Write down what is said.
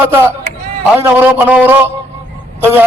ఆయన ఎవరో మనం ఎవరో.